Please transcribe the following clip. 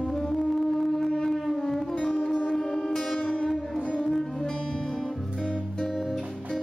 (no speech)